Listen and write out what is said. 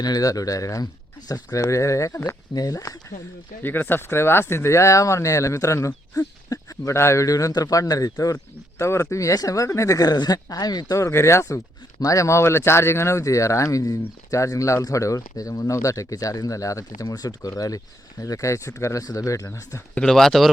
नळी झालो डायरेक्ट आम्ही. सबस्क्राईबर एखादं न्यायला इकडे सबस्क्राईब असतील तर या आम्हाला न्यायला मित्रांनो. बट हा व्हिडिओ नंतर पाडणार आहे, तवर तवर तुम्ही याशा बघ नाही तर करत आम्ही तवर घरी असू. माझ्या मोबाईलला चार्जिंग नव्हती यार, आम्ही चार्जिंग लावलं थोड्या वेळ, त्याच्यामुळे 9-10% चार्जिंग झाले आता, त्याच्यामुळे शूट करू राहिले, नाही तर काही शूट करायला सुद्धा भेटलं नसतं. इकडे वातावरण.